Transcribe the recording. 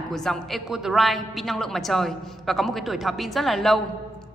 Của dòng EcoDrive pin năng lượng mặt trời và có một cái tuổi thọ pin rất là lâu.